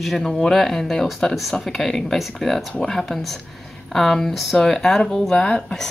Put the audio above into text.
In the water, and they all started suffocating. Basically, that's what happens. So out of all that, I